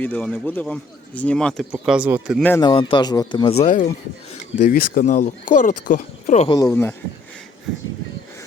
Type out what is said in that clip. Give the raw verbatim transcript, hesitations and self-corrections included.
Відео не буду вам знімати, показувати, не навантажуватиме зайвим. Девіз каналу коротко про головне.